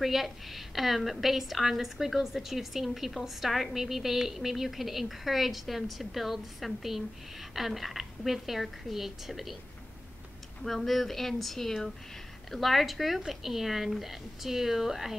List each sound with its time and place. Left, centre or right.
0.0 s a woman's voice: centre
10.6 s a woman's voice: centre